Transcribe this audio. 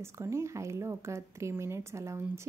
చేసుకొని హైలో ఒక 3 మినిట్స్ అలా ఉంచి.